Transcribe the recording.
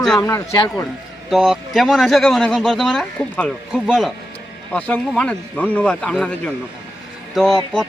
আপনারা শেয়ার করুন। তো কেমন আছো, কেমন এখন বর্তমানে? খুব ভালো। খুব ভালো। অসংখ্য মানে ধন্যবাদ আপনাদের জন্য। তো।